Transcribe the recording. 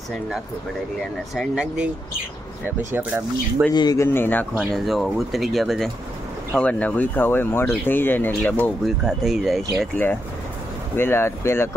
Send નાખવી પડે એટલે એને સેન્ડ નાખી દઈ. એટલે પછી આપણે બજરી ગન્ની નાખવાની. જો ઉતરી ગયા બધા. સવારના ભૂખા હોય, મોડું થઈ જાય ને એટલે બહુ ભૂખા થઈ જાય છે, એટલે વહેલા પહેલાં.